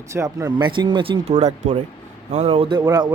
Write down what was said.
হচ্ছে আপনার matching matching product পরে। আমাদের ওদের ওরা।